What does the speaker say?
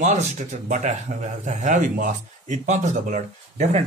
Smaller structure but the heavy mass, it pumps the blood different.